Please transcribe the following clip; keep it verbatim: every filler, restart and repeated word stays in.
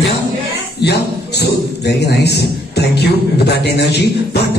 Yeah, yeah. So very nice. Thank you with that energy. But.